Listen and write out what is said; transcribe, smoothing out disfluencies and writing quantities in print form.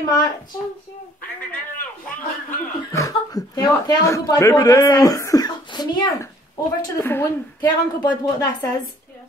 Much. Tell Uncle Bud what this is. Come here. Over to the phone. Tell Uncle Bud what this is.